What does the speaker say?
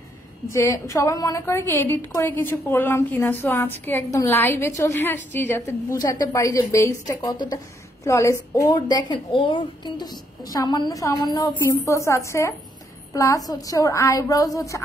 যে সবাই মনে করে কি এডিট করে কিছু করলাম কিনা। সো আজকে একদম লাইভে চলে আসছি যাতে বুঝাতে পারি যে বেসটা কতটা ফ্ললেস। ওর দেখেন, ওর কিন্তু সামান্য সামান্য পিম্পলস আছে, প্লাস হচ্ছে ওর আইব্রাউজ হচ্ছে।